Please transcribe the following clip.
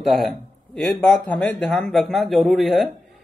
है। ये बात हमें ध्यान रखना जरूरी है।